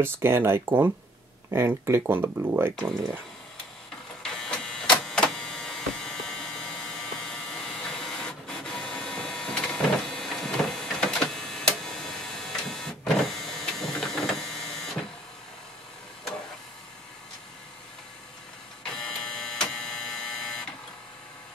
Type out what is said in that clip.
Scan icon and click on the blue icon here.